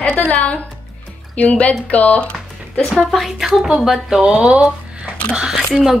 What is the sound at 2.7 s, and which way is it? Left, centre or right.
A woman's voice, centre.